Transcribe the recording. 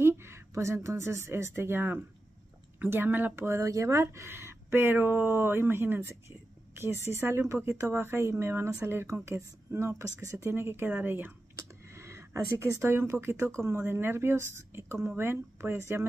Pues entonces ya me la puedo llevar. Pero imagínense que si sale un poquito baja y me van a salir con que no, pues que se tiene que quedar ella. Así que estoy un poquito como de nervios y como ven, pues ya me